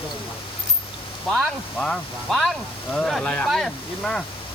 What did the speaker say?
วาง วาง วาง เออ อะไรอ่ะ ไป กินมา